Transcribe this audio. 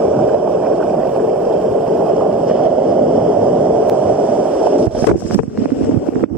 (no speech)